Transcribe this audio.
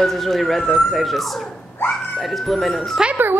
Nose is really red though because I just blew my nose. Piper,